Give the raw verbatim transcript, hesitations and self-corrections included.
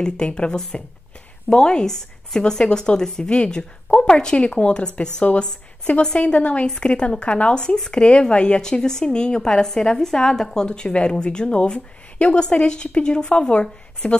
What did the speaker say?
Ele tem para você. Bom, é isso. Se você gostou desse vídeo, compartilhe com outras pessoas. Se você ainda não é inscrita no canal, se inscreva e ative o sininho para ser avisada quando tiver um vídeo novo. E eu gostaria de te pedir um favor. Se você